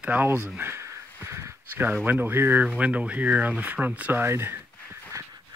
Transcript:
It's got a window here, window here on the front side.